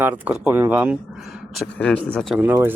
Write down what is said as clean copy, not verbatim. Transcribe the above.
Hardcore, powiem wam. Czekaj, ręczny zaciągnąłeś.